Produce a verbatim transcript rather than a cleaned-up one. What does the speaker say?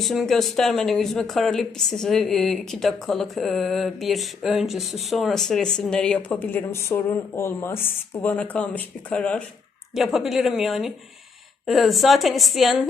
Yüzümü göstermeden yüzümü karalayıp size iki dakikalık bir öncesi sonrası resimleri yapabilirim. Sorun olmaz. Bu bana kalmış bir karar. Yapabilirim yani. Zaten isteyen.